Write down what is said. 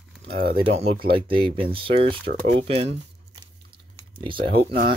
They don't look like they've been searched or open. At least I hope not.